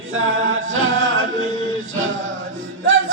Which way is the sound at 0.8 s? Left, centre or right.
Right.